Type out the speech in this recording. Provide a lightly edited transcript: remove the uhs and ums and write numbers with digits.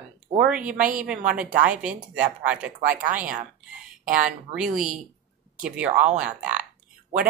Or you might even want to dive into that project like I am and really give your all on that.